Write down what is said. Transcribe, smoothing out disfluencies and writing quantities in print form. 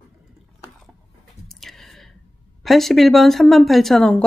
81번 38,000원과